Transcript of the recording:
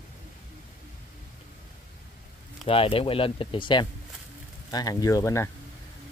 Rồi để quay lên cho chị xem. Đó, hàng dừa bên nè.